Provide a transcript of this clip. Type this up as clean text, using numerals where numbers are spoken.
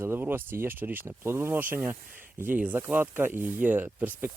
В рості, є щорічне плодоношення, є і закладка, і є перспектива.